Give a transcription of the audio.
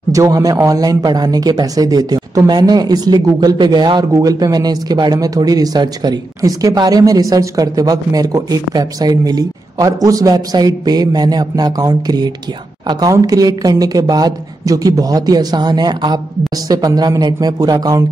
जो हमें ऑनलाइन पढ़ाने के पैसे देते हो। तो मैंने इसलिए गूगल पे गया और गूगल पे मैंने इसके बारे में थोड़ी रिसर्च करी। इसके बारे में रिसर्च करते वक्त मेरे को एक वेबसाइट मिली और उस वेबसाइट पे मैंने अपना अकाउंट क्रिएट किया। अकाउंट क्रिएट करने के बाद, जो कि बहुत ही आसान है, आप 10 से 15 मिनट में पूरा अकाउंट।